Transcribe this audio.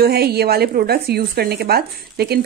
जो है ये वाले प्रोडक्ट्स यूज करने के बाद। लेकिन।